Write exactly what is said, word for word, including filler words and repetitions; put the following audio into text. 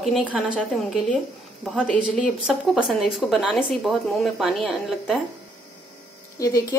नहीं खाना चाहते उनके लिए बहुत इजीली सबको पसंद है। इसको बनाने से ही बहुत मुंह में पानी आने लगता है। ये देखिए।